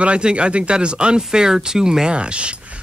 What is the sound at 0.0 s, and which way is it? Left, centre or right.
A man's voice, right.